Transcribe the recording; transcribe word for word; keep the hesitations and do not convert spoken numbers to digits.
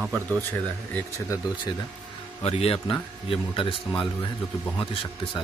पर दो छेदा है, एक छेदा दो छेदा, और ये अपना ये मोटर इस्तेमाल हुआ है जो कि बहुत ही शक्तिशाली।